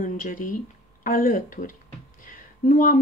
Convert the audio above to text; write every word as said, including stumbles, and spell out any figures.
Îngerii alături. Nu am.